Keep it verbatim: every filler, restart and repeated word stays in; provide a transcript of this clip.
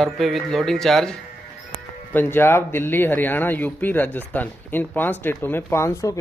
रुपये with loading charge. Punjab, Delhi, Haryana, U P, Rajasthan, इन पांच स्टेटों में पाँच सौ।